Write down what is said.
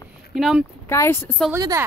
You know, guys, so look at that.